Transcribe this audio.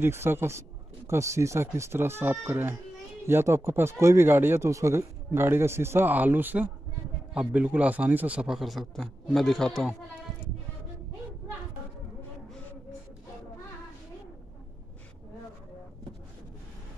Rickshaw का शीशा किस तरह साफ करें, या तो आपके पास कोई भी गाड़ी है तो उसका गाड़ी का शीशा आलू से आप बिल्कुल आसानी से सफा कर सकते हैं। मैं दिखाता हूँ।